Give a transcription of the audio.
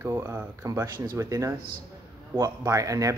Combustions within us, by